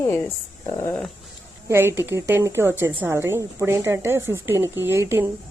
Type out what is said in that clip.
8కి 10కి వచ్చేది సాలరీ. ఇప్పుడు ఏంటంటే 15కి 18.